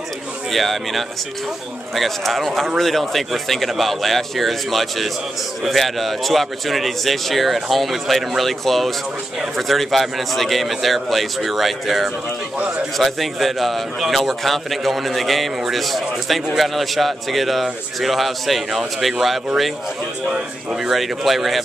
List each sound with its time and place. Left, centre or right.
0.5 s a man's voice: centre
20.9 s a man's voice: centre